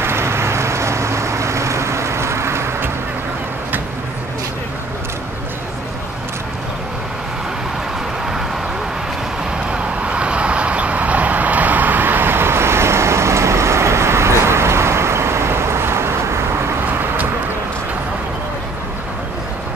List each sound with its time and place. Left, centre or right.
0.0 s vehicle: right
9.7 s vehicle: right